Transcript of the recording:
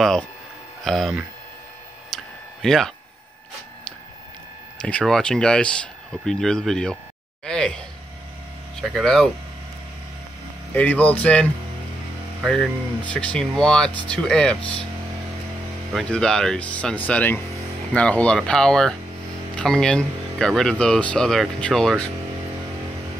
Well. Yeah. Thanks for watching, guys. Hope you enjoy the video. Hey, check it out. 80 volts in, 116 watts, 2 amps. Going to the batteries. Sun setting, not a whole lot of power coming in. Got rid of those other controllers.